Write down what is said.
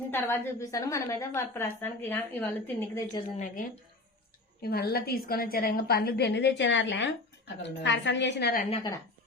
తర్వాత చూపిస్తాను. మనమైతే ప్రస్తుతానికి ఇవాళ తిండికి తెచ్చారు నాకు. ఇవాళ తీసుకొని వచ్చారు. ఇంకా పండ్లు దెన్ని తెచ్చినారులే, పర్సన్ చేసినారు అన్ని అక్కడ.